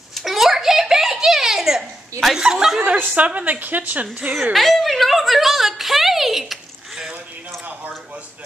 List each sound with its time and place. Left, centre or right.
0.1 s a sound: centre
2.3 s speech: centre
3.2 s a woman's voice: right
4.3 s a woman's voice: centre